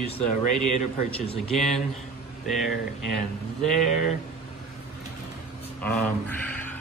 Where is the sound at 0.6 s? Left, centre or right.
Left.